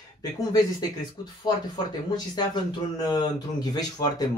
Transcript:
Precum vezi, este crescut foarte, foarte mult și se află într-un ghiveci foarte mare.